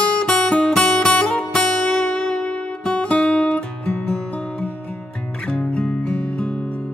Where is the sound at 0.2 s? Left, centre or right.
Centre.